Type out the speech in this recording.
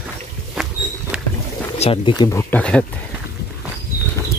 চারদিকে ভুট্টা ক্ষেত।